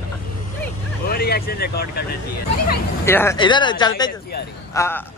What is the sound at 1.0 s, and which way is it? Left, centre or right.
Speech, left.